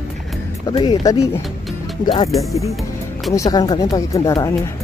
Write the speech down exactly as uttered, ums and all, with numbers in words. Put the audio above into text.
Tapi tadi nggak ada. Jadi kalau misalkan kalian pakai kendaraan ya.